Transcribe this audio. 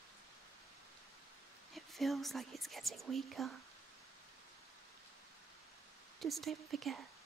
It feels like it's getting weaker. Just don't forget.